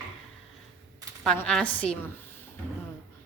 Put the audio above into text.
Pang-asim.